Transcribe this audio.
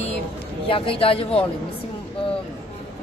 Ja ga i dalje volim. Mislim,